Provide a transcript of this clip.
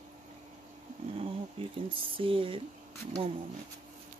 I hope you can see it. One moment.